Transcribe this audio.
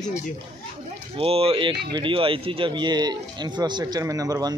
वो एक वीडियो आई थी जब ये इंफ्रास्ट्रक्चर में नंबर 1।